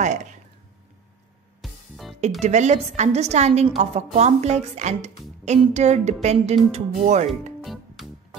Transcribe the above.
It develops understanding of a complex and interdependent world.